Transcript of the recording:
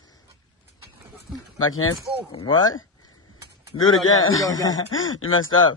Back hands. What? Do it again. You messed up.